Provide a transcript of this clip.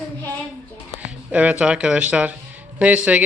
Evet arkadaşlar. Neyse.